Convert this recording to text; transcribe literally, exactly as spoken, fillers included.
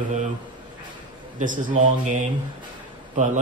This is long game, but